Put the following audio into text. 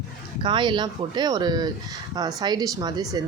காயெல்லாம் போட்டு ஒரு சைட் டிஷ் மாதிரி செஞ்சு.